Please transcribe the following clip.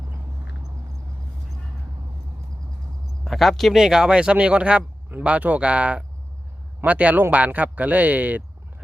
ครับคลิปนี้ก็เอาไว้ซ้ำนี้ก่อนครับบ่าวโชคก็ มาแต่โรงพยาบาลครับก็เลย